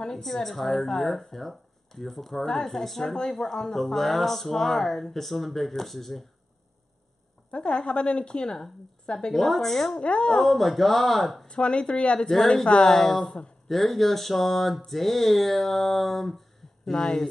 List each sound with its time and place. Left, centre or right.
0.1 s speech: centre
7.5 s a woman's voice: left
9.3 s speech: centre
9.9 s a woman's voice: left
10.3 s speech: centre
11.4 s a woman's voice: left
12.3 s speech: centre
12.6 s a woman's voice: left
12.9 s speech: centre